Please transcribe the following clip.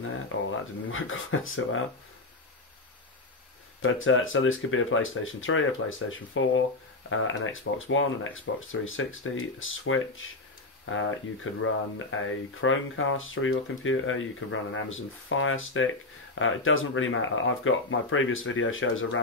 There. Oh, that didn't work quite so well. But so this could be a PlayStation 3, a PlayStation 4, an Xbox One, an Xbox 360, a Switch. You could run a Chromecast through your computer. You could run an Amazon Fire Stick. It doesn't really matter. I've got my previous video shows a